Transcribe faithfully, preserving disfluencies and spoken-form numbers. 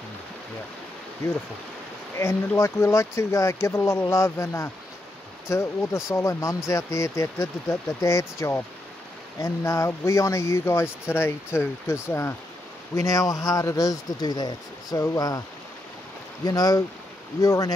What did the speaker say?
Yeah, beautiful. And like we like to uh, give a lot of love and uh, to all the solo mums out there that did the, the, the dad's job. And uh, we honour you guys today too, because uh, we know how hard it is to do that. So, uh, you know, you're in.